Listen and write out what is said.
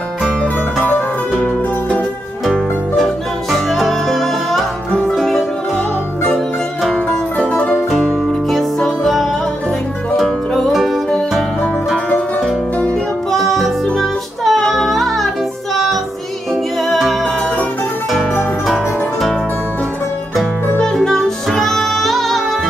Mas não chames o meu nome, porque a saudade encontrou-me. Eu posso não estar sozinha, mas não chames.